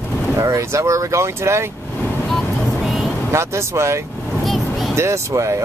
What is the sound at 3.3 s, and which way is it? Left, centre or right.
Speech, right.